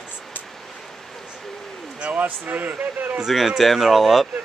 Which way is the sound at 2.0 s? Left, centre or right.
Right.